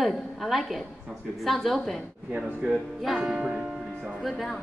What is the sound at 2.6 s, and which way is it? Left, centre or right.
Speech, centre.